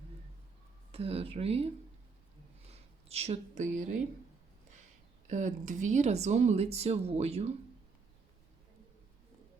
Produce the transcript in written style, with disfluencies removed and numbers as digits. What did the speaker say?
3, 4, 2 разом лицьовою.